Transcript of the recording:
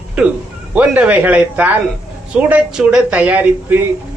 போன்றவைகளைத்தான் சுட சுட தயாரித்து.